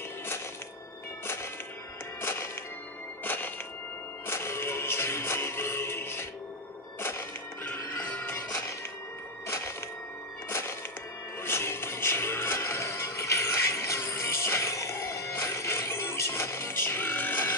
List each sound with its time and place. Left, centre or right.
1.2 s music: left
10.5 s music: left